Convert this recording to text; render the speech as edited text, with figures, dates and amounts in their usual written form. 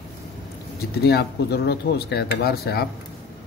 जितनी आपको ज़रूरत हो उसके एतबार से आप।